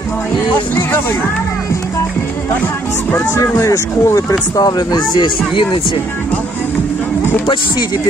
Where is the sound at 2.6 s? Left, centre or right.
Left.